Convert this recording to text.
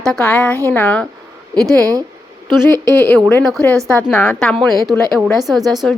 आता काय आहे ना, इथे तुझे हे एवढे नखरे असतात ना, त्यामुळे तुला एवढ्या सहजासहजी.